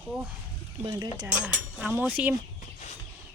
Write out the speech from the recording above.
โอ้ เบิ่งเด้อจ้าเอาโมซิม